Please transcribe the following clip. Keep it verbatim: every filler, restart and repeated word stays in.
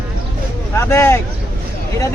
সাদেক। এটা।